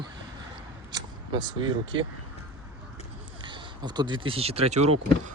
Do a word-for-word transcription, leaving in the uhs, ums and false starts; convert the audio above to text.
На свої роки. Авто дві тисячі третього року.